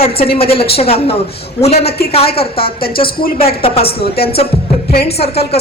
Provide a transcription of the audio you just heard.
अडचणीमध्ये लक्ष घालणं, मुलं नक्की काय करतात, त्यांच्या स्कूल बॅग तपासणं, त्यांचं फ्रेंड सर्कल.